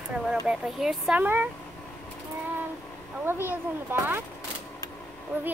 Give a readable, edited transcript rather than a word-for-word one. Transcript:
For a little bit, but here's Summer, and Olivia's in the back. Olivia.